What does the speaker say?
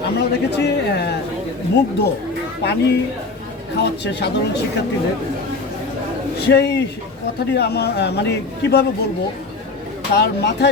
আমরা দেখেছি মুগ্ধ পানি খাওয়াচ্ছে সাধারণ শিক্ষার্থীদের। সেই কথাটি আমার মানে কিভাবে বলবো, তার মাথায়।